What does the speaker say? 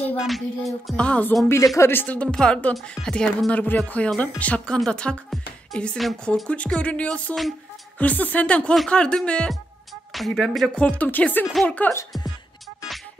Vampirle yok. Aa, zombiyle karıştırdım, pardon. Hadi gel bunları buraya koyalım. Şapkanı da tak. Elif Sinem korkunç görünüyorsun. Hırsız senden korkar değil mi? Ay ben bile korktum, kesin korkar.